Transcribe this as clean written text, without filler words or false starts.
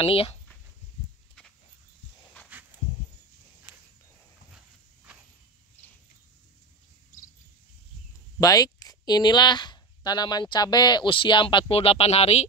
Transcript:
Ini ya. Baik, inilah tanaman cabai usia 48 hari.